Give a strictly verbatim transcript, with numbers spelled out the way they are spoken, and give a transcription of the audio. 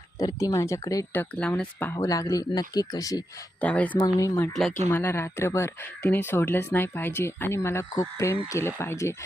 तर ती माझ्याकडे टक लावूनच पाहू लागली, नक्की कशी. त्यावेळेस मग मी म्हटलं की मला रात्रभर तिने सोडलंच नाही पाहिजे आणि मला खूप प्रेम केलं पाहिजे.